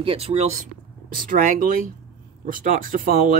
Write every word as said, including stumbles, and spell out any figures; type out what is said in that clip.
It gets real straggly or starts to fall